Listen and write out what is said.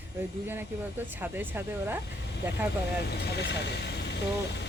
ওই দুজনে কী বলতো, ছাদে ছাদে ওরা দেখা করে আর কি, ছাদে ছাদে। তো।